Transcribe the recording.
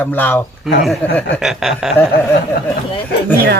ตำลาว นี่แหละ